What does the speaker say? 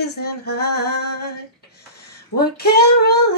High. We're caroling.